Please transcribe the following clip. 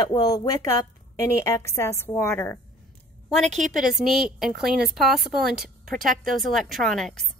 It will wick up any excess water. Want to keep it as neat and clean as possible and protect those electronics.